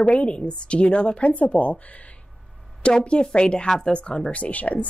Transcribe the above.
Ratings? Do you know the principal? Don't be afraid to have those conversations.